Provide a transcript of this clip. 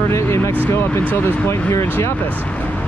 Heard it in Mexico up until this point here in Chiapas.